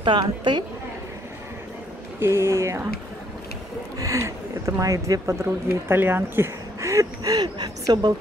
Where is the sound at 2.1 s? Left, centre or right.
Right.